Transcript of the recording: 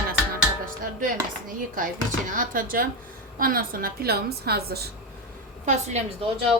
Kaynasın arkadaşlar. Dövmesini yıkayıp içine atacağım. Ondan sonra pilavımız hazır. Fasulyemizi de ocağa.